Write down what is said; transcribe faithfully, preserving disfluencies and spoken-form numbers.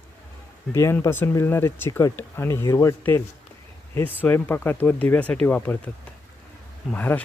बियांपासून मिळणारे चिकट आणि हिरवट तेल हे स्वयंपाकात व दिव्यासाठी वापरतात. महाराष्ट्र.